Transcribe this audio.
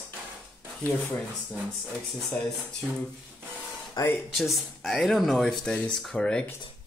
Here, for instance, exercise 2. I don't know if that is correct.